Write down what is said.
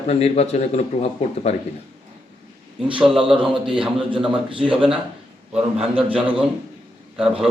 আপনার নির্বাচনে কোনো প্রভাব পড়তে পারে কিনা? ইনশাআল্লাহ আল্লাহর রহমতে এই হামলার জন্য আমার কিছুই হবে না, বরং ভাঙ্গার জনগণ তারা ভালো।